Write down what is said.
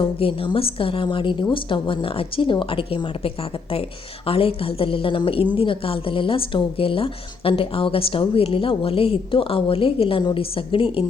ಸ್ಟವ್ಗೆ ನಮಸ್ಕಾರ ಮಾಡಿ ನೀವು ಸ್ಟವನ್ನು ಹಚ್ಚಿ ನೀವು ಅಡುಗೆ ಮಾಡಬೇಕಾಗತ್ತೆ. ಹಳೆ ಕಾಲದಲ್ಲೆಲ್ಲ, ನಮ್ಮ ಹಿಂದಿನ ಕಾಲದಲ್ಲೆಲ್ಲ ಸ್ಟವ್ಗೆಲ್ಲ, ಅಂದರೆ ಆವಾಗ ಸ್ಟವ್ ಇರಲಿಲ್ಲ, ಒಲೆ ಇತ್ತು. ಆ ಒಲೆಗೆಲ್ಲ ನೋಡಿ ಸಗಣಿ.